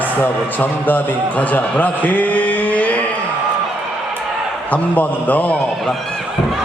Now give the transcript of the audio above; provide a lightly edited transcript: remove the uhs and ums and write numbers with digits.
서브 정다빈 가자 브라키. 한 번 더 브라키.